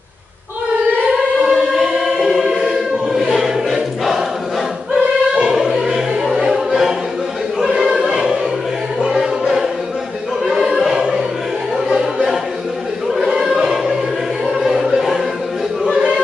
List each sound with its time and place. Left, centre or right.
1.3 s music: right
1.7 s choir: centre
5.5 s music: centre
7.7 s choir: centre
9.0 s music: centre
10.4 s choir: centre
11.7 s music: centre
13.5 s choir: centre
14.4 s choir: centre
15.8 s a sound: right